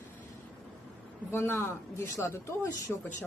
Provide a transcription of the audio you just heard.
Вона дійшла до того, що почала.